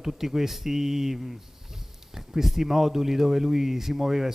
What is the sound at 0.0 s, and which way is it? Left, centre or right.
Speech, centre.